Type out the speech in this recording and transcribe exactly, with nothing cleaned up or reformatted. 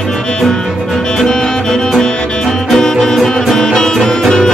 (no speech)